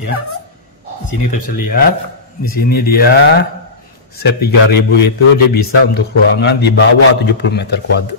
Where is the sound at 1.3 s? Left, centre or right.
Left.